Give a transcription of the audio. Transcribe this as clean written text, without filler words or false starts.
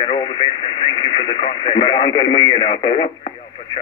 And all the best and thank you for the contact. Mela ħa nkellmu jiena, sewwa?